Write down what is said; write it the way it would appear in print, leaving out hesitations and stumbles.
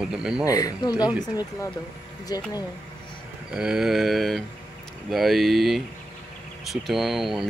Na mesma hora. Não dorme sem ventilador, de jeito nenhum. Daí escutei uma